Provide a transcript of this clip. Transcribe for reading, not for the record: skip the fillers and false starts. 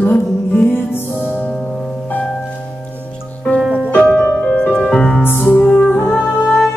Loving it. Too high.